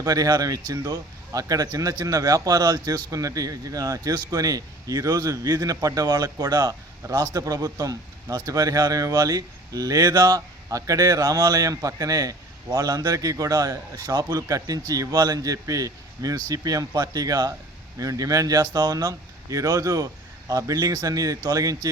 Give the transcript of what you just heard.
పరిహారం ఇచ్చిందో అక్కడ చిన్న చిన్న వ్యాపారాలు చేసుకొని ఈరోజు వీధిన పడ్డ వాళ్ళకు కూడా రాష్ట్ర ప్రభుత్వం నష్టపరిహారం ఇవ్వాలి. లేదా అక్కడే రామాలయం పక్కనే వాళ్ళందరికీ కూడా షాపులు కట్టించి ఇవ్వాలని చెప్పి మేము సిపిఎం పార్టీగా మేము డిమాండ్ చేస్తూ ఉన్నాం. ఈరోజు ఆ బిల్డింగ్స్ అన్నీ తొలగించి.